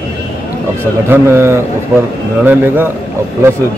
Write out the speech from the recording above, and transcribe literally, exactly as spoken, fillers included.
अब संगठन उस पर निर्णय लेगा और प्लस।